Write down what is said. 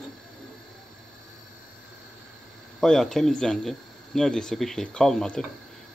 Bayağı temizlendi. Neredeyse bir şey kalmadı.